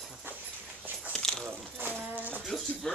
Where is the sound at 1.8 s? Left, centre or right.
Right.